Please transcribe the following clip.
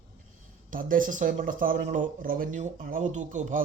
തദ്ദേശ സ്വയംഭരണ സ്ഥാപനങ്ങളോ റവന്യൂ അളവ് തൂക്ക വിഭാഗം.